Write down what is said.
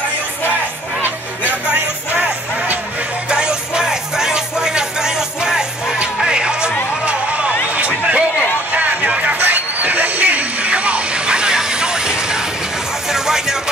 Find your swag. Now find your swag. Find your swag. Find your swag. Now find your swag. Hey, hold on, hold on, hold on. We finna do it one time, y'all. Y'all ready? Let's get it. Come on. I know y'all can do it. To the right now.